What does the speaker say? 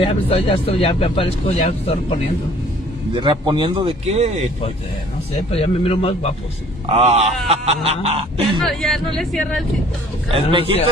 Ya me parezco, ya estoy reponiendo. ¿Reponiendo de qué? Pues, no sé, pero ya me miro más guapo. Ah. Ya no le cierra el cinturón. Espejito.